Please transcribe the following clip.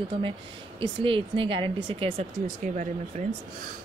तो मैं इसलिए इतने गारंटी से कह सकती हूँ इसके बारे में फ्रेंड्स।